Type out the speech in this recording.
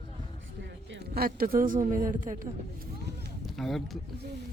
അറ്റത്തത് zoom ചെയ്തെടുത്തേട്ടോ. അതെടുത്ത്.